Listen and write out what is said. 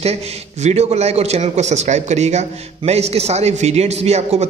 है। वीडियो को लाइक और चैनल को सब्सक्राइब करिएगा। मैं इसके सारे वेरिएंट्स भी आपको।